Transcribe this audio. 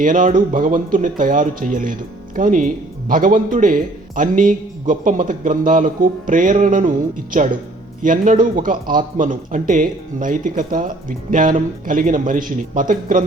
ఏనాడు భగవంతుణ్ణి తయారు చేయలేదు. కానీ భగవంతుడే అన్ని గొప్ప మత గ్రంథాలకు ప్రేరణను ఇచ్చాడు. ఎన్నడూ ఒక ఆత్మను, అంటే నైతికత, విజ్ఞానం కలిగిన మనిషిని మత